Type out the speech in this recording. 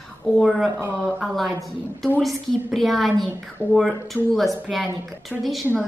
Or оладьи. Тульский пряник or Tula's pryanik. Traditional.